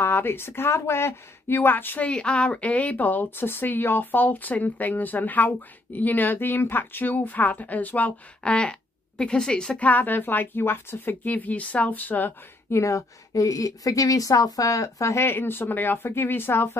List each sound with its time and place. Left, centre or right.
0.0 s speech: left
2.0 s speech: left
8.5 s speech: left
9.8 s speech: left
11.2 s speech: left
12.7 s speech: left
15.2 s speech: left